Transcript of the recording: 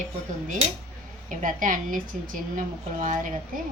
అయిపోతుంది. ఇప్పుడైతే అన్ని చిన్న చిన్న ముక్కలు మాదిరిగా అయితే.